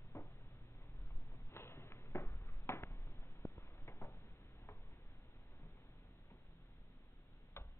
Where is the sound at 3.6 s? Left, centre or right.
Left.